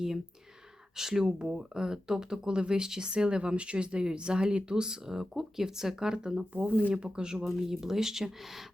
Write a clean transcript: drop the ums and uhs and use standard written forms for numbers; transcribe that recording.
Шлюбу, тобто, коли вищі сили вам щось дають. Взагалі, туз кубків — це карта наповнення, покажу вам її ближче.